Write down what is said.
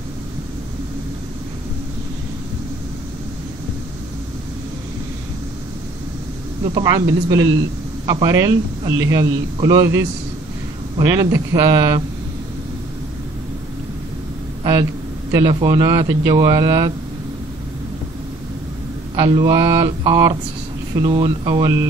ده طبعا بالنسبة لل apparel اللي هي ال clothes. وهنا عندك التلفونات، الجوالات، ال wall arts، الفنون أو.